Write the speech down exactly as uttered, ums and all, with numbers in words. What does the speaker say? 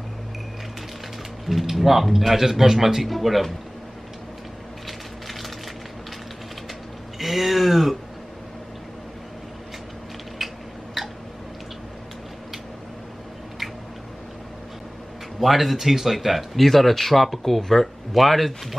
Wow, and I just brushed my teeth, whatever. Ew. Why does it taste like that? These are the tropical ver- Why does,